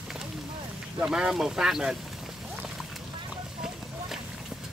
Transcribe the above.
យកមកសាតមែន។